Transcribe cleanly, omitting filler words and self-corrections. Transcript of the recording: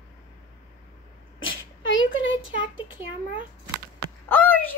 Are you gonna attack the camera? Oh,